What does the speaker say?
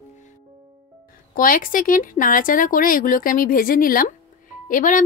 কয়েক সেকেন্ড নাড়াচাড়া করে এগুলোকে আমি ভেজে নিলাম। এবার আমি